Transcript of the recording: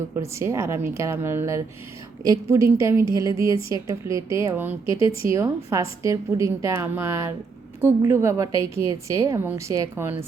করছে। আর আমি ক্যারামেলের এগ পুডিংটা আমি ঢেলে দিয়েছি একটা প্লেটে এবং কেটেছিও। ফার্স্টের পুডিংটা আমার কুগলু বাবাটাই খেয়েছে এবং সে এখন